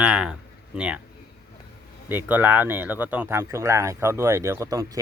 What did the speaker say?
เนี่ย เบรกก็ร้าวเนี่ยแล้วก็ต้องทำช่วงล่างให้เขาด้วย เดี๋ยวก็ต้องเช็ค